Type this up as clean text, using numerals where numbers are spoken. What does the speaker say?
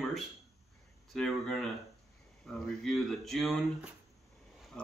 Today we're going to review the June.